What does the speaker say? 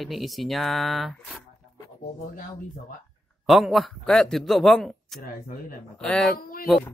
Ini isinya Hong, wah kayak ditutup Hong.